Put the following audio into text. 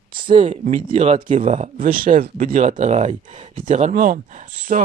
Tse midirat keva, veshev bedirat arai. Littéralement, sors.